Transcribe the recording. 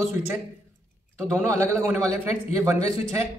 Switch है, तो दोनों अलग अलग होने वाले हैं फ्रेंड्स। ये one way switch है।